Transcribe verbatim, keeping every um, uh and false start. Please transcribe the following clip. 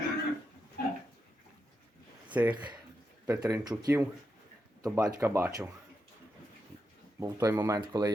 Цих Петринчуків, то батька бачив. Бо в той момент, коли